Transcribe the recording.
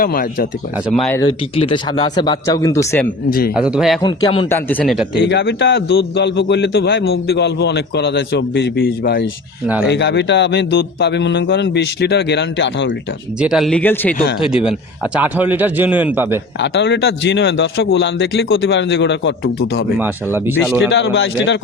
মায়ের জাতি পাইছে। আচ্ছা, মায়ের ওই টিকলিতে সাদা আছে, বাচ্চাও কিন্তু সেম। জি। আচ্ছা, তো ভাই এখন কেমন টানতেছেন এটা এই গাভিটা দুধ গল্প করলে তো ভাই মুখ দিয়ে গল্প অনেক করা যায়, 24, 20, 22। না, এই গাভিটা আমি দুধ পাবি মনে করেন 20 litre guarantee, 18 litre. যেটা লিগেল সেই তথ্যই দিবেন। আচ্ছা, 18 লিটার জেনুইন পাবে। 18 লিটার জিনুইন। দর্শক উলান দেখলেই করতে পারেন যে গোটার কতটুক দুধ হবে। মাশাআল্লাহ, বিশাল 20 লিটার 22 লিটার।